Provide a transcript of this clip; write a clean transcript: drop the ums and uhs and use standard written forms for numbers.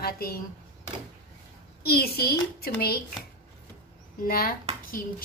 Ating easy to make na kimchi.